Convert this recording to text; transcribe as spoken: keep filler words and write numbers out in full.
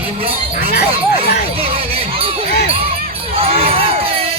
ล็อก